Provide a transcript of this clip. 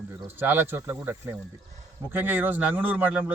ఈరోజు చాలా చోట్ల కూడా అట్లే ఉంది. ముఖ్యంగా ఈరోజు నంగునూరు మండలంలో